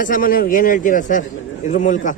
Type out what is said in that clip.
ಸಾಮಾನ್ಯವ್ರಿಗೆ ಏನ್ ಹೇಳ್ತೀರಾ ಸರ್ ಇದ್ರ ಮೂಲಕ?